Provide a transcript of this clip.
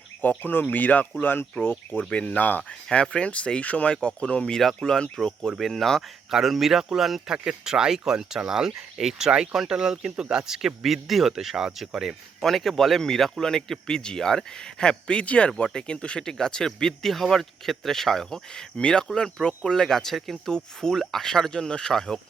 কখনো মিরাকুলান প্রয়োগ করবেন না। হ্যাঁ ফ্রেন্ডস, এই সময় কখনো মিরাকুলান প্রয়োগ করবেন না, কারণ মিরাকুলান থাকে ট্রাইকন্টানাল। এই ট্রাইকন্টানাল কিন্তু গাছকে বৃদ্ধি হতে সাহায্য করে। অনেকে বলে মিরাকুলান একটি পিজিআর। হ্যাঁ, পিজিআর বটে, কিন্তু সেটি গাছের বৃদ্ধি হওয়ার ক্ষেত্রে সহায়ক। মিরাকুলান প্রয়োগ করলে গাছের কিন্তু ফুল আসার জন্য সহায়ক।